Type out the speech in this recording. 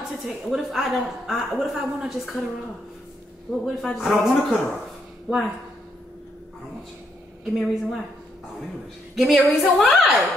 To take. What if I don't? What if I want to just cut her off? What if I just? I don't want to cut her off. Why? I don't want to. Give me a reason why. I don't need a reason. Give me a reason why.